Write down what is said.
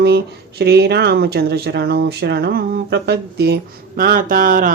श्रीरामचंद्रचरणौ शरणं प्रपद्ये. माता.